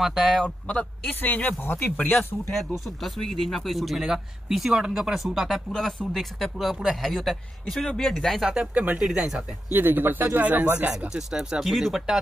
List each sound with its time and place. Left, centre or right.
0.0 s speech: centre
0.7 s a man's voice: centre
2.5 s speech: centre
9.7 s speech: right; by 12.2 s centre